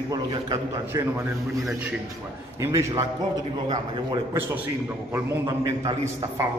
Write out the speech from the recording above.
Quello che è accaduto a Genova nel 2005. Invece l'accordo di programma che vuole questo sindaco col mondo ambientalista favorevole.